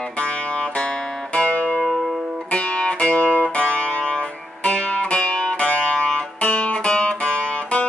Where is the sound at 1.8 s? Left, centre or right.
Centre.